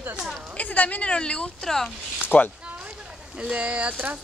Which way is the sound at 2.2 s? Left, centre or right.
Left.